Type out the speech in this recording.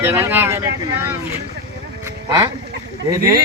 ఏది?